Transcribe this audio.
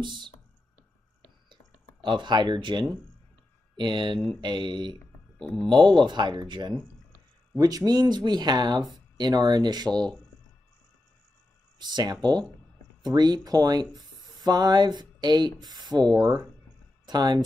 Of hydrogen in a mole of hydrogen, which means we have in our initial sample 3.584 times